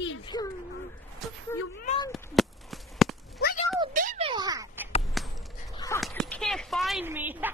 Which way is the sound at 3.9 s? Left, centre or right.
Right.